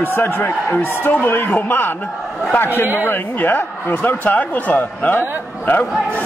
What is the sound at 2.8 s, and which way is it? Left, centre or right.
Speech, right.